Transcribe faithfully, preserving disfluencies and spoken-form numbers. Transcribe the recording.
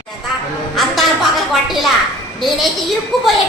అద్దాలు పగలు కొట్టిలా నేనైతే ఇరుక్కుపోయే.